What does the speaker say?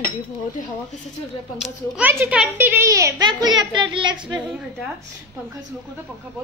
ठंडी बहुत है, हवा कैसे चल रहा है, पंखा स्लो। कुछ ठंडी नहीं है, मैं खुद अपना रिलैक्स में हूँ। नहीं बेटा, पंखा स्लो कर दो, पंखा बहुत।